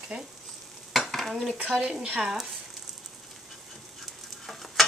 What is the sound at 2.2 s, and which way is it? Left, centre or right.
Speech, centre.